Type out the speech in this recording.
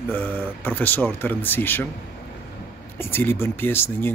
profesor të rëndësishëm, i cili bën pjesë në një.